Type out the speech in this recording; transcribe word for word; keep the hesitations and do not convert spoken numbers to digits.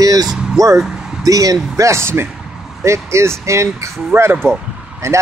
Is worth the investment. It is incredible. And